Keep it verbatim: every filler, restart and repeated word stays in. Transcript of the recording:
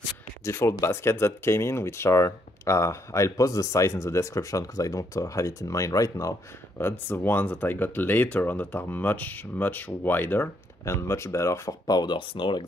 Default basket that came in, which are, uh, I'll post the size in the description because I don't uh, have it in mind right now. That's the ones that I got later on that are much, much wider and much better for powder snow, like.